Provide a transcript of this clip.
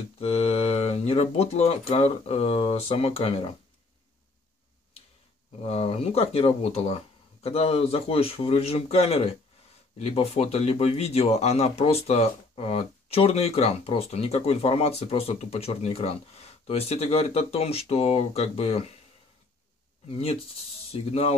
Не работала сама камера. Ну как не работала? Когда заходишь в режим камеры, либо фото, либо видео, она просто черный экран, просто никакой информации, просто тупо черный экран. То есть это говорит о том, что как бы нет сигнала.